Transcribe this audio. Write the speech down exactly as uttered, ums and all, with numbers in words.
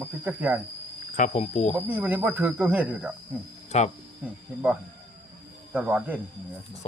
บ่ผิดจักเที่ย ครับผมปู บ่มีวันนี้บ่ถือตัวเฮ็ดอยู่ดอกอืม ครับ นี่เห็นบ่ตลอดเด้นี่